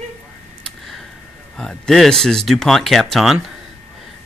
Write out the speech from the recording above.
This is DuPont Kapton.